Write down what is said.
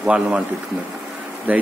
వాళ్ళని వాళ్ళు తిట్టుకున్నారు.